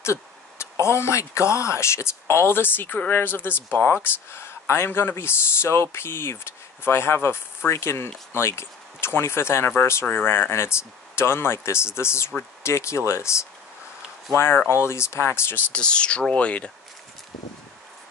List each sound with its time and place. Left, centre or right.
0.0 s a sound: left
0.8 s speech: left
15.7 s speech: centre